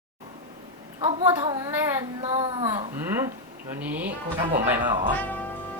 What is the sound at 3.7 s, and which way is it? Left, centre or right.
Speech, centre.